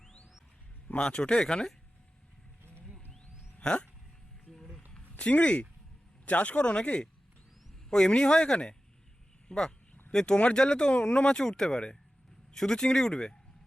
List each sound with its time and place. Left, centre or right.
1.2 s speech: left
3.6 s speech: left
4.5 s a sound: centre
5.1 s speech: left
7.9 s speech: centre
10.3 s speech: left
10.6 s speech: left